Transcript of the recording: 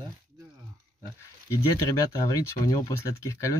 Да? Да. И дед, ребята, говорит, что у него после таких колес.